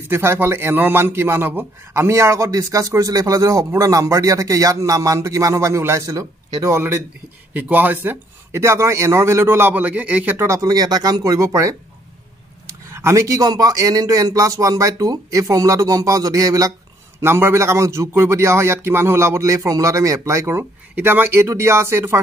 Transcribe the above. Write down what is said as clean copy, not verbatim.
55 হ'লে এনৰ মান কিমান হ'ব? আমি ইয়াৰ আগত ডিছকাছ কৰিছিলোঁ, এইফালে যদি সম্পূৰ্ণ নাম্বাৰ দিয়া থাকে, ইয়াত মানটো কিমান হ'ব আমি ওলাইছিলোঁ, সেইটো অলৰেডি শিকোৱা হৈছে। এতিয়া আপোনাৰ এনৰ ভেলুটো ওলাব লাগে। এই ক্ষেত্ৰত আপোনালোকে এটা কাম কৰিব পাৰে। আমি কি গম পাওঁ? N into n plus one by two, এই ফৰ্মুলাটো গম পাওঁ। যদিহে এইবিলাক নাম্বাৰবিলাক আমাক যোগ কৰিব দিয়া হয়, ইয়াত কিমান হয় ওলাব দিলে এই ফৰ্মুলাটো আমি এপ্লাই কৰোঁ। এতিয়া আমাক এইটো দিয়া আছে, এইটো।